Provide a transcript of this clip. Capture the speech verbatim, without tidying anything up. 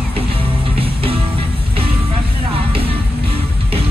Brushing it off.